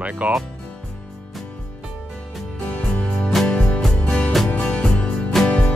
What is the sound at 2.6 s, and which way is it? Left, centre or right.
Music, left.